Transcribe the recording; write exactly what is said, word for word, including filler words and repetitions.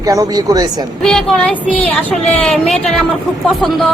কেন বিয়ে করেছেন? বিয়ে করাইছি আসলে মেয়েটার আমার খুব পছন্দ।